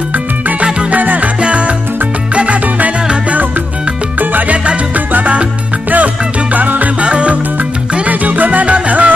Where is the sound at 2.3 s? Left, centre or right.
Right.